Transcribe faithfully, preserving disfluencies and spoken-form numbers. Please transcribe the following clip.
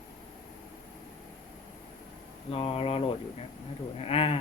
รอรอโหลดอยู่นะน่าดูนะอ่า